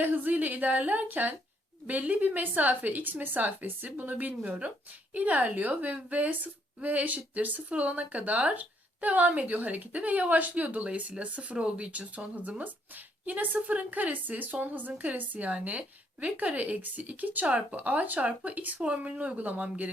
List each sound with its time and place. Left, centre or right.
0.0 s a woman's voice: right